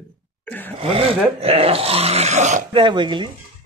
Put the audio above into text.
बंधु इधर है बगली।